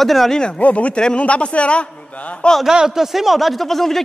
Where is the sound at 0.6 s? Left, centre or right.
Left.